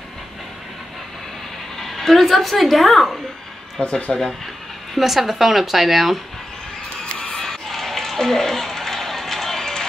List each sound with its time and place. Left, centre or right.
1.8 s speech: centre
3.8 s speech: left
4.9 s speech: centre
7.3 s a sound: centre